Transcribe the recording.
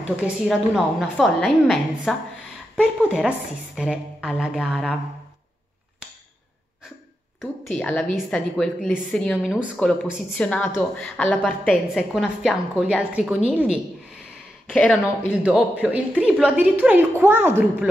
Che si radunò una folla immensa per poter assistere alla gara. Tutti alla vista di quell'esserino minuscolo posizionato alla partenza e con a fianco gli altri conigli, che erano il doppio, il triplo, addirittura il quadruplo.